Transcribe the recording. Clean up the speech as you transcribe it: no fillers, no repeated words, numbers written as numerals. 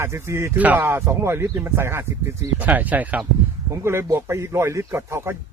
ซีซีถือว่า200 ลิตรนี่มันใส่50 ซีซีครับ ใช่ใช่ครับ ผมก็เลยบวกไปอีก100 ลิตรก็เท่ากับ